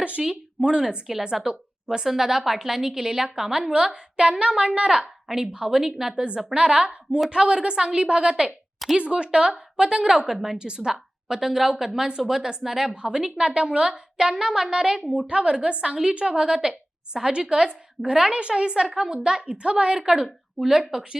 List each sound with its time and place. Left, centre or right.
0.2 s a woman's voice: right
2.0 s a woman's voice: centre
3.7 s a woman's voice: right
4.9 s a woman's voice: centre
6.1 s a woman's voice: right; by 10.6 s centre
10.6 s a woman's voice: right
10.9 s a woman's voice: centre; by 16.4 s right
16.4 s a woman's voice: right
18.3 s a woman's voice: right
20.6 s a woman's voice: centre